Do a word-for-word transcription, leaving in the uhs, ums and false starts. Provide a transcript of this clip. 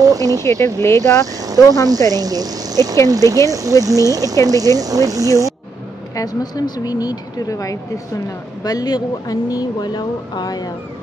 Initiative लेगा तो हम करेंगे। It can begin with me, it can begin with you. As Muslims, we need to revive this sunnah. Ballighu anni walau aya.